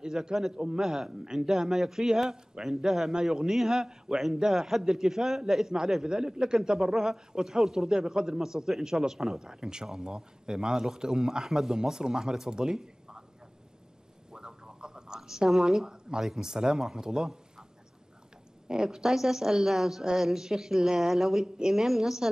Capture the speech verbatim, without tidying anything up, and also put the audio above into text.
إذا كانت أمها عندها ما يكفيها وعندها ما يغنيها وعندها حد الكفاية لا إثم عليها في ذلك، لكن تبرها وتحاول ترضيها بقدر ما تستطيع إن شاء الله سبحانه وتعالى. إن شاء الله. معنا الأخت أم أحمد من مصر. أم أحمد اتفضلي. السلام عليكم. وعليكم السلام ورحمة الله. كنت عايزة أسأل الشيخ، لو الإمام نسى.